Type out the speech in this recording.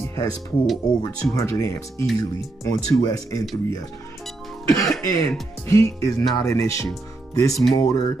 Has pulled over 200 amps easily on 2S and 3S. And heat is not an issue. This motor